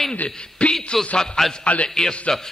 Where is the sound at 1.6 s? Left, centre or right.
Left.